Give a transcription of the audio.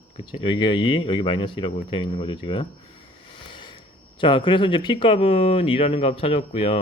그치? 여기가 2, 여기 마이너스 2라고 되어 있는 거죠, 지금. 자, 그래서 이제 p 값은 2라는 값 찾았고요.